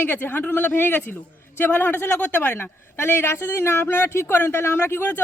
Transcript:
গেছে, হাঁটুর মেলা ভেঙে গেছিলো, সে ভালো হাঁটাচলা করতে পারে না। তাহলে এই রাস্তা যদি না আপনারা ঠিক করেন, তাহলে আমরা কী করে?